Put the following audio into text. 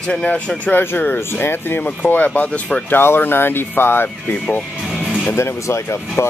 10 National Treasures, Anthony McCoy. I bought this for $1.95, people. And then it was like a buck.